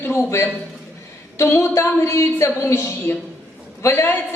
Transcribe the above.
Труби. Тому там гріються бомжі. Валяється.